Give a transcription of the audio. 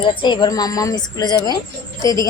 গেছে, এবার মাম্মাম স্কুলে যাবে। তো এদিকে।